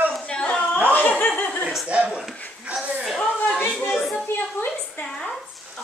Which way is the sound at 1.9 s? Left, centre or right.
Right.